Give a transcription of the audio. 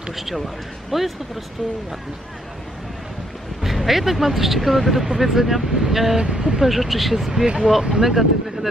Kościoła, bo jest po prostu ładny. A jednak mam coś ciekawego do powiedzenia. Kupę rzeczy się zbiegło negatywnych energii.